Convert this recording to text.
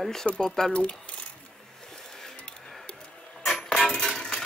Ce pantalon.